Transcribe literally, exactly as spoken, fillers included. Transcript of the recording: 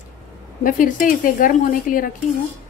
मैं फिर से इसे गर्म होने के लिए रखी हूँ।